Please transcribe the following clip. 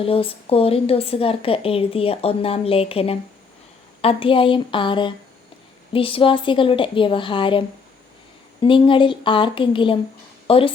പൗലോസ് കോറിന്തോസുകാർക്ക് എഴുതിയ ഒന്നാം ലേഖനം, അധ്യായം 6. വിശ്വാസികളുടെ വ്യവഹാരം. നിങ്ങളിൽ ആർക്കെങ്കിലും ഒരു